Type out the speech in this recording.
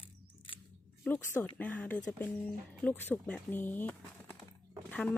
ลูกสดนะคะ หรือจะเป็นลูกสุกแบบนี้ ทำ